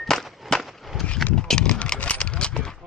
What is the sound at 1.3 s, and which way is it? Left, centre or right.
Horse, centre.